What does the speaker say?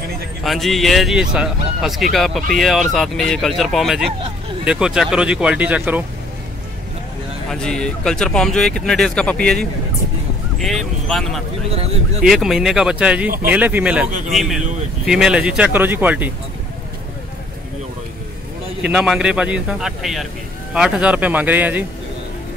हाँ जी, ये है जी हस्की का पपी है और साथ में ये कल्चर पॉम है जी। देखो चेक करो जी, क्वालिटी चेक करो। हाँ जी, ये कल्चर पॉम जो है कितने डेज का पपी है जी? ये 1 मंथ। एक महीने का बच्चा है जी। मेल है फीमेल है? फीमेल। फीमेल है जी। चेक करो जी क्वालिटी। कितना मांग रहे हैं पाजी इसका? 8000 रुपये। 8000 रुपये मांग रहे हैं जी।